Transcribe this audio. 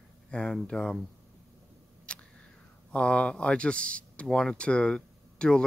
And I just wanted to do a